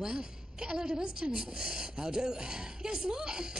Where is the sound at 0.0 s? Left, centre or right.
Centre.